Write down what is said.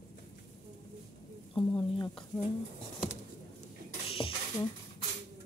Amonyaklı. Şu.